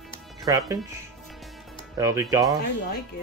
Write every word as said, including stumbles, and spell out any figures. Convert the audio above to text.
Trapinch, Eldegoss. I like it.